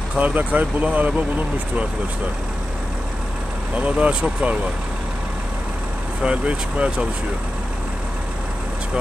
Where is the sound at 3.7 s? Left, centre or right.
Centre.